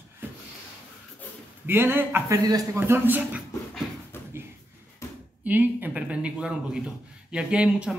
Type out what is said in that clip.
Viene, has perdido este control. Y en perpendicular un poquito. Y aquí hay muchas